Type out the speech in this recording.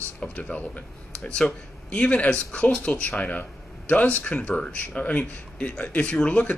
of development. Right? So even as coastal China does converge, I mean, if you were to look at